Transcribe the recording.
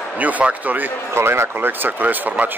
New Factory, kolejna kolekcja, która jest w formacie